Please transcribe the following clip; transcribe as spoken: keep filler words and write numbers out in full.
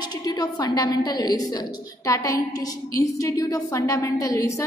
Institute of Fundamental Research. Tata Institute of Fundamental Research.